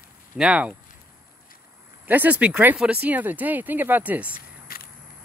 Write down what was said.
Now, let's just be grateful to see another day. Think about this.